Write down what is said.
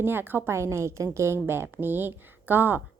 เนี่ยเข้าไปในกางเกงแบบนี้ ก็